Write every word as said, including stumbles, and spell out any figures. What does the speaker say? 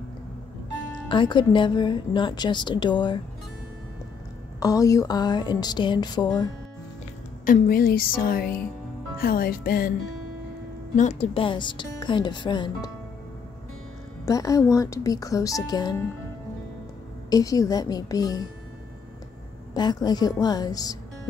I could never not just adore all you are and stand for. I'm really sorry how I've been, not the best kind of friend. But I want to be close again, if you let me be, back like it was.